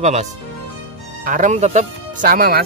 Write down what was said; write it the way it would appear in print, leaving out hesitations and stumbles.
Apa, Mas? Arem tetap sama, Mas.